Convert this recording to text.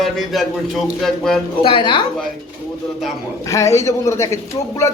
দেখবেন, চোখ দেখবেন। তাই না? ভাই, কবুতরের দাম হয়। হ্যাঁ, এই যে বন্ধুরা দেখেন চোখগুলো।